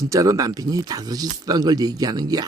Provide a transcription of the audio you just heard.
진짜로 남편이 다섯이 있었다는 걸 얘기하는 게.